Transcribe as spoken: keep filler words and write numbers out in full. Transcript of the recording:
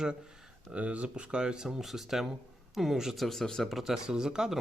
Вже запускають саму систему. Ну, ми вже це все, все протестили за кадром.